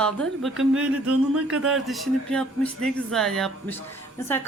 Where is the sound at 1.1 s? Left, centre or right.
Right.